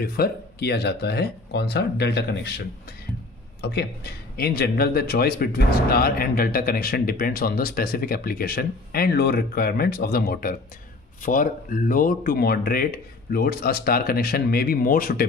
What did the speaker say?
Prefer किया जाता है कौन सा? Delta connection. Okay, in general the choice between star and delta connection depends on the specific application and load requirements of the motor. For low to moderate loads a star connection may be more suitable.